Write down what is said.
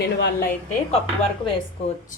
వాళ్ళైతే కప్పు వరకు వేసుకోవచ్చు.